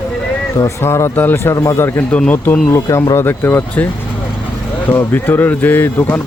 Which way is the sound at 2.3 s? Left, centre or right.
Left.